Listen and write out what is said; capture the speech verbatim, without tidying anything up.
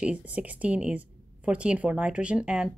Is sixteen is fourteen for nitrogen and.